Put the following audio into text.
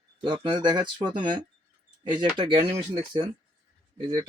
তো আপনাদের দেখাচ্ছি প্রথমে এই যে একটা গ্রাইন্ডিং মেশিন দেখছেন, এই যে একটা।